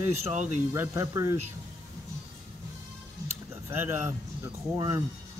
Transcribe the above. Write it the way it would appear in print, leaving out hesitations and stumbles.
Taste all the red peppers, the feta, the corn.